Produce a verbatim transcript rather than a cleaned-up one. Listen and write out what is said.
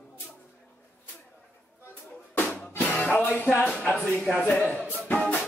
乾いた熱い風。